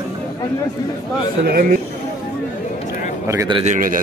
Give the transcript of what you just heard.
القدرة ديال ولاد.